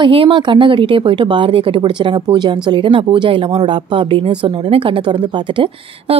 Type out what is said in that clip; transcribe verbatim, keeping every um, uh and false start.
ஹேமா கண்ணை கட்டிகிட்டே போயிட்டு பாரதியை கண்டுபிடிச்சிறாங்க பூஜான்னு சொல்லிட்டு, நான் பூஜா இல்லாம உன்னோட அப்பா அப்படின்னு சொன்ன உடனே கண்ணை திறந்து பார்த்துட்டு.